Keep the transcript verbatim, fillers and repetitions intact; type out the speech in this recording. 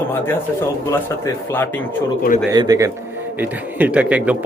মাদি আছে সবগুলোর সাথে ফ্লাটিং শুরু করে দেয়। এই দেখেন, এটা এটাকে একদম।